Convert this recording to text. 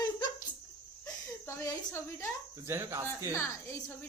তবে এই ছবিটা তো যাই হোক, আজকে না, এই ছবি।